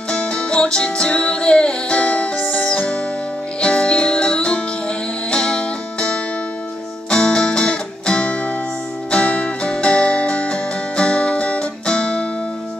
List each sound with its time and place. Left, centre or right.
0.1 s music: centre
2.7 s music: left